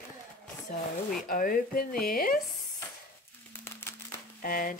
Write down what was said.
So we open this and